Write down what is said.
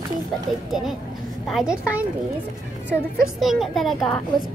Cheese, but they didn't. But I did find these. So the first thing that I got was